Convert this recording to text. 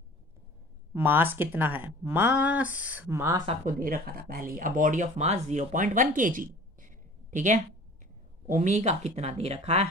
मास कितना है? मास आपको दे रखा था पहले ही, a body of mass 0.1 kg, ठीक है। ओमेगा कितना दे रखा है?